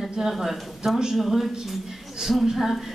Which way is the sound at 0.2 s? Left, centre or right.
Centre.